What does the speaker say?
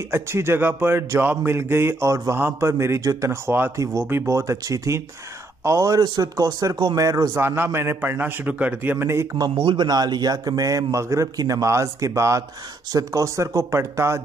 अच्छी जगह पर जॉब मिल गई और वहाँ पर मेरी जो तनख्वाह थी वो भी बहुत अच्छी थी। और सूरत कौसर को मैं रोज़ाना मैंने पढ़ना शुरू कर दिया। मैंने एक मामूल बना लिया कि मैं मगरिब की नमाज के बाद सूरत कौसर को पढ़ता।